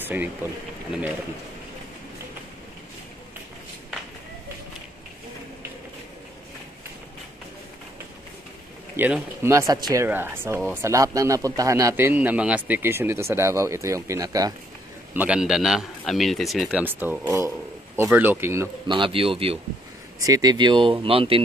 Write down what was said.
Swimming pool. Ano meron? Yan o, Masachera. So, sa lahat ng napuntahan natin na mga staycation dito sa Davao, ito yung pinaka maganda na amenities when it comes to overlooking, no? Mga view. City view, mountain.